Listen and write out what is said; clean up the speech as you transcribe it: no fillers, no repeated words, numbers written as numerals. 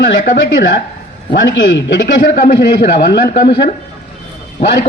లెక్క పెట్టిరా? వానికి dedication commission వేసిరా? One man commission వారికి.